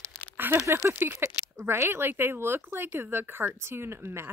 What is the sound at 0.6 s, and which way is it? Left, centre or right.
Speech, right.